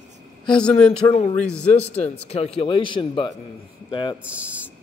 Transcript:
Has an internal resistance calculation button. That's